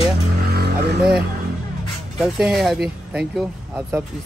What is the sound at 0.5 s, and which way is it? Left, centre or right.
Vehicle, right.